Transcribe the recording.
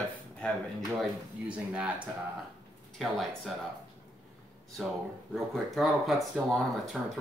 Have enjoyed using that tail light setup. So real quick, throttle cut's still on. I'm gonna turn